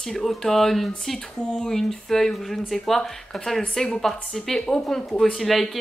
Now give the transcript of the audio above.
Style automne, une citrouille, une feuille ou je ne sais quoi. Comme ça je sais que vous participez au concours. Vous pouvez aussi liker.